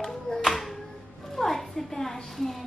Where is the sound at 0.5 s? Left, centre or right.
Centre.